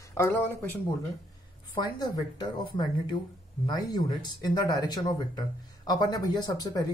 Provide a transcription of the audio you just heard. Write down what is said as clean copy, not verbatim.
अगला वाला क्वेश्चन बोल रहा है find the vector of magnitude 9 units in the direction of vector. अपन ने भैया सबसे पहले